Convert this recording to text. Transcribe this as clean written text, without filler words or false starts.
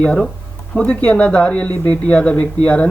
ಯಾರು? ಮುದುಕಿಯನ್ನ ದಾರಿಯಲ್ಲಿ ಭೇಟಿಯಾದ ವ್ಯಕ್ತಿ ಯಾರಂದ್ರೆ?